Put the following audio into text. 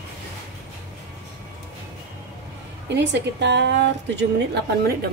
Ini sekitar 7 menit, 8 menit udah.